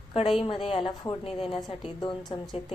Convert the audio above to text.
कढईमध्ये याला फोडणी देण्यासाठी 2 चमचे.